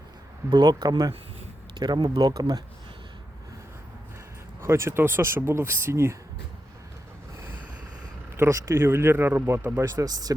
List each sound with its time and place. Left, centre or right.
0.5 s speech: right
1.7 s speech: right
4.6 s speech: right
8.4 s speech: right
10.0 s speech: right